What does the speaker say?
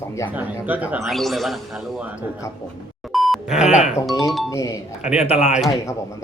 สองอย่าง ใช่ นะครับ ก็จะสามารถรู้เลยว่าหลังคารั่ว ถูกครับผมสำหรับตรงนี้นี่ อันนี้อันตราย ใช่ครับผม